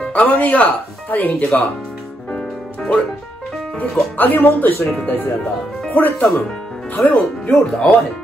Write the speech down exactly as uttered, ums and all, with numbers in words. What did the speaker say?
甘みが足りひんっていうか、俺、結構揚げ物と一緒に食ったりするやんか。これ多分、食べ物、料理と合わへん。